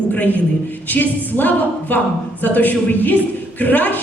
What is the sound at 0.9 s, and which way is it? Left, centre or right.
A woman's voice, left.